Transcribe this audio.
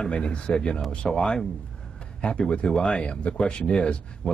To me and he said, you know, so I'm happy with who I am. The question is, will